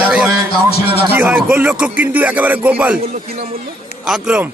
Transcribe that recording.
কি হয়, গোলরক্ষক কিন্তু একেবারে গোপাল আকরম।